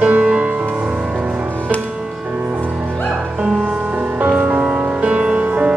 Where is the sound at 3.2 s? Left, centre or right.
Centre.